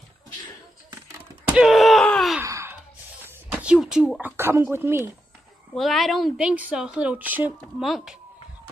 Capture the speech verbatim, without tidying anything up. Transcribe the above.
You two are coming with me. Well, I don't think so, little chipmunk.